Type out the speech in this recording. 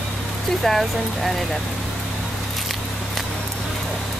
2011.